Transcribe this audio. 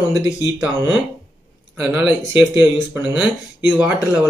வந்துட்டு ஹீட் ஆகும். அதனால் சேஃப்டியாக யூஸ் பண்ணுங்கள். இது வாட்டர் லெவல்.